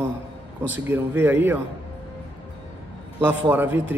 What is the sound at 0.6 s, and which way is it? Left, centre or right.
A man's voice, centre.